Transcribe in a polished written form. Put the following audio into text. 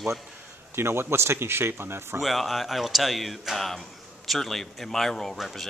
What do you know? What's taking shape on that front? Well, I will tell you, certainly in my role representing